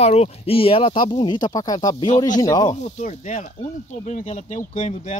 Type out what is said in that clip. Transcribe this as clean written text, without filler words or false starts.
E ela tá bonita pra caramba, tá bem original. O motor dela, o único problema que ela tem é o câmbio dela.